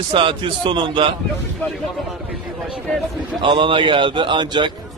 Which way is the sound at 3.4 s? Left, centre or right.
Right.